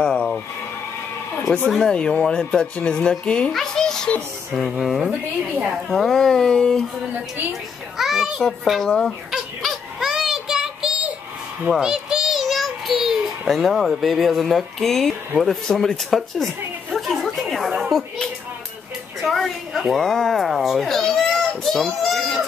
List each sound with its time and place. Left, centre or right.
0.0 s a sound: centre
1.8 s speech: centre
3.5 s a sound: centre
4.6 s speech: centre
8.0 s speech: centre
9.3 s child singing: centre
11.8 s a sound: centre
19.2 s speech: centre
21.6 s baby cry: centre